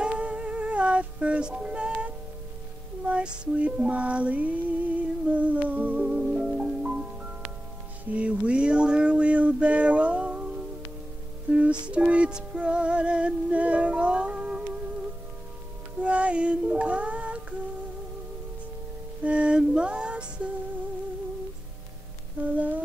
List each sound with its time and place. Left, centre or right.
0.0 s music: centre
3.1 s female singing: right
8.0 s a sound: right
11.5 s music: right
16.0 s music: centre
19.2 s music: centre
22.4 s humming: right